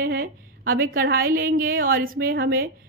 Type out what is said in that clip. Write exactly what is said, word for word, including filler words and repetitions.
हैं। अब एक कढ़ाई लेंगे और इसमें हमें